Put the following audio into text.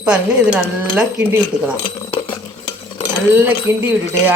பாருங்கள், இது நல்லா கிண்டி விட்டுக்கலாம். நல்லா கிண்டி விட்டுட்டு.